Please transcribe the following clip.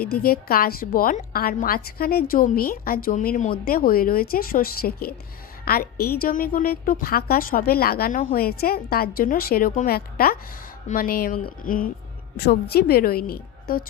এদিকে কাশবন আর মাঝখানে জমি, আর জমির মধ্যে হয়ে রয়েছে সর্ষে ক্ষেত। আর এই জমিগুলো একটু ফাঁকা, সবে লাগানো হয়েছে, তার জন্য সেরকম একটা মানে সবজি বেরোয়নি। তো।